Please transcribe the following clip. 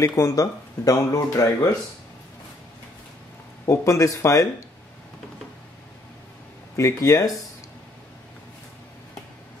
Click on the download drivers. Open this file. Click yes.